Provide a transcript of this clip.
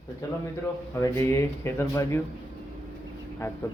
તો ચલો મિત્રો, હવે જઈએ ખેતર બાજુ. આજ તો.